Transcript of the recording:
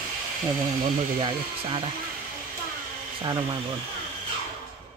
នេះបងប្អូនមើលកាយ៉ាស្អាតណាស់ស្អាតណាស់បងប្អូន។